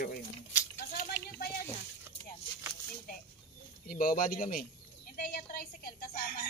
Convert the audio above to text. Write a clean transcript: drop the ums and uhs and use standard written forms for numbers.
Kasama niyo ba yan ah? Yan. Hindi. Ibababa din kami. Hindi, yung tricycle kasama.